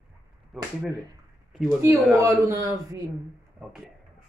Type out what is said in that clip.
Ok bebe. Ki wòl ou nan vi m? Ok.